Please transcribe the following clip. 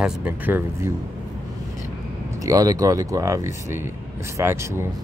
Hasn't been peer reviewed. The other article obviously is factual.